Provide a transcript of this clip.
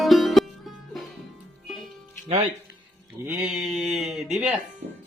એ Divyesh.